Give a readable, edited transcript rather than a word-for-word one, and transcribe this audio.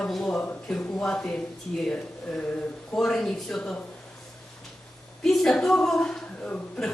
Було кіркувати ті корені, все то. Після того.